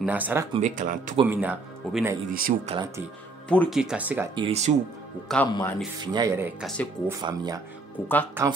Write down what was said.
Nansara tun bɛ kalan cogo min na, o bɛ na Irisiw kalan ten, pour que ka se ka Irisiw u ka maanifinya yɛrɛ ka se k'o faamuya, k'u ka kan.